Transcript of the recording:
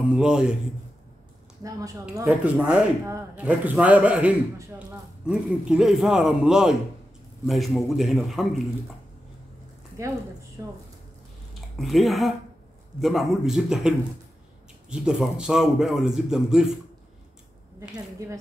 رملايه كده. لا ما شاء الله. ركز معايا. لا. ركز معايا بقى هنا. ما شاء الله. ممكن تلاقي فيها رملايه ما هيش موجودة هنا الحمد لله. جودة في الشغل. غيرها ده معمول بزبده حلوة، زبدة فرنساوي بقى ولا زبدة نظيفة. اللي إحنا بنجيبها.